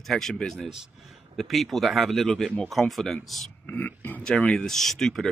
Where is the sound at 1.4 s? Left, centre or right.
Centre.